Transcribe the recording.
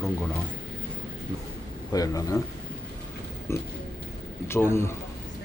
그런 거나. Foreldrene. John.